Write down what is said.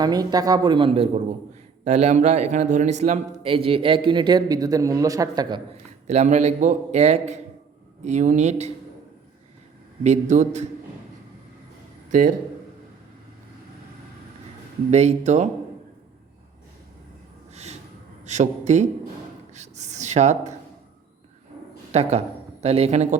আমি টাকা পরিমাণ বের করব। তাহলে আমরা এখানে ধরে নিছিলাম এই যে 1 ইউনিটের বিদ্যুতের মূল্য 60 টাকা, তাহলে আমরা লিখব 1 ইউনিট বিদ্যুতের ব্যয়িত শক্তি 7 টাকা। তাহলে এখানে কত?